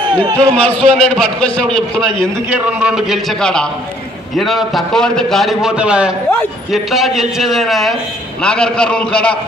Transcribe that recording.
మిత్రుడు మధుసూదన్ రెడ్డి పట్టుకొచ్చినప్పుడు చెప్తున్నా, ఎందుకే రెండు రెండు గెలిచే కాడ ఏదైనా తక్కువ పడితే గాడికి పోతావా, ఎట్లా గెలిచేదైనా నాగర్ కర్నూలు కాడ.